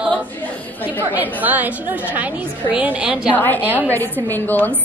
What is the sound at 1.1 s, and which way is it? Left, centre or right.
A woman's voice, right.